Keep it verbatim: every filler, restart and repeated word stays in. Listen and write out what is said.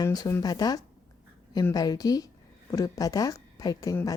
양손 바닥, 왼발 뒤, 무릎 바닥, 발등 바닥.